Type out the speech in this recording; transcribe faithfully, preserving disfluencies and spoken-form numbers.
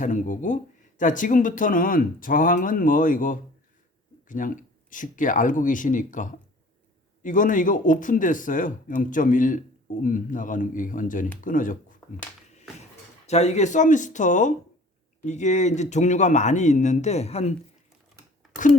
하는 거고, 자, 지금부터는 저항은 뭐 이거 그냥 쉽게 알고 계시니까 이거는 이거 오픈됐어요. 영 점 일 옴 나가는 게 완전히 끊어졌고. 음. 자, 이게 서미스터, 이게 이제 종류가 많이 있는데 한 큰